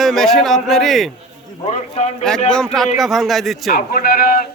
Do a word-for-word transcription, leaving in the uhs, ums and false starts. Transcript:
Machine আপনারই, একদম টাটকা ভাঙ্গায় দিচ্ছেন। আপনারা।